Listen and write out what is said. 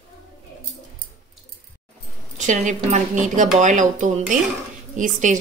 చూడండి, ఇప్పుడు మనకి నీట్గా బాయిల్ అవుతూ ఉంది. ఈ స్టేజ్.